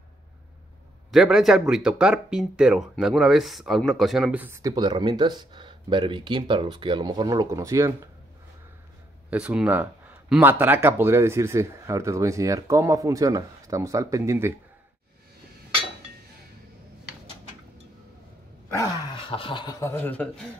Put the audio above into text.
Referencia al burrito carpintero. ¿En alguna vez, alguna ocasión han visto este tipo de herramientas? Berbiquín, para los que a lo mejor no lo conocían. Es una matraca, podría decirse. Ahorita les voy a enseñar cómo funciona. Estamos al pendiente.